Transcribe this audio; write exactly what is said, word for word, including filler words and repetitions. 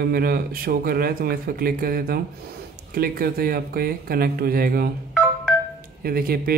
मेरा शो कर रहा है, तो मैं इस पर क्लिक कर देता हूँ। क्लिक करते ही आपका ये कनेक्ट हो जाएगा। ये देखिए।